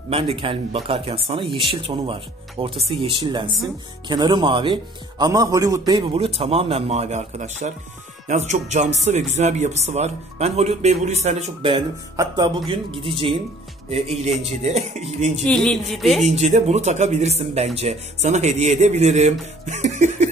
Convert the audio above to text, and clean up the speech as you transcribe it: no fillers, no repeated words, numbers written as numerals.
Ben de kendim bakarken sana yeşil tonu var. Ortası yeşil lensin. Kenarı mavi. Ama Hollywood Baby Blue tamamen mavi arkadaşlar. Yalnız çok camsı ve güzel bir yapısı var. Ben Hollywood Baby Blue'yu seninle çok beğendim. Hatta bugün gideceğin eğlencede bunu takabilirsin bence. Sana hediye edebilirim.